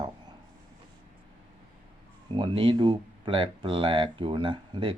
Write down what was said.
งวดนี้ดูแปลกๆอยู่นะเลข